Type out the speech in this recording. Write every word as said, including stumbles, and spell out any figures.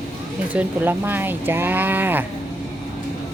นี่สวนผลไม้จ้า